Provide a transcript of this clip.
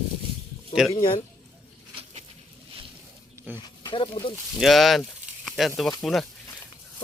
Tulin yan. Harap mo dun. Yan. Yan, tumakbo na.